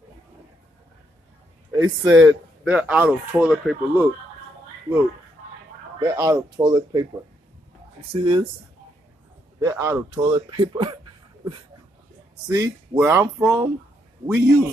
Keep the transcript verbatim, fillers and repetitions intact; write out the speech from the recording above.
They said they're out of toilet paper. Look, look, they're out of toilet paper. You see this? They're out of toilet paper. See, where I'm from, we use